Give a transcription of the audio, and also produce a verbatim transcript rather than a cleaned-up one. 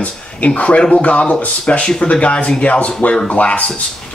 Incredible goggle, especially for the guys and gals that wear glasses.